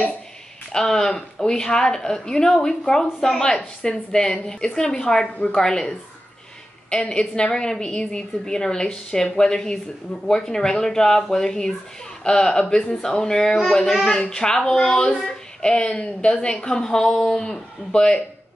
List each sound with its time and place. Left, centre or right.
0.7 s a woman's voice: centre